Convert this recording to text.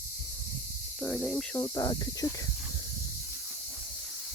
Böyleymiş, o daha küçük.